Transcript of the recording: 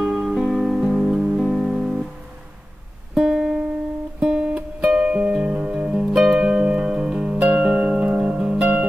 (no speech)